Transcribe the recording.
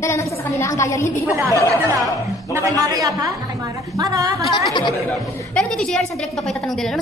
Dala ng isa sa kanila ang diary, hindi? Wala. Wala. Na kay Mara yata? Na kay Mara. Mara, hi! Pero Tito JR, isang direct to the point na tanong din.